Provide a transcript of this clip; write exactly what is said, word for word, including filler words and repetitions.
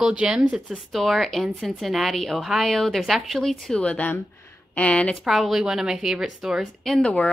Jim's, it's a store in Cincinnati, Ohio. There's actually two of them, and it's probably one of my favorite stores in the world.